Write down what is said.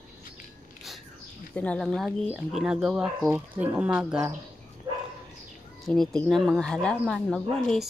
Ito na lang lagi ang ginagawa ko tuwing umaga. Tinitignan mga halaman, magwalis.